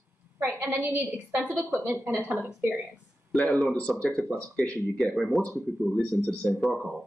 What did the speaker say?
Right, and then you need expensive equipment and a ton of experience. Let alone the subjective classification you get when multiple people listen to the same protocol.